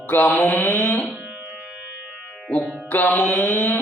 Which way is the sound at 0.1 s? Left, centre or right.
Left.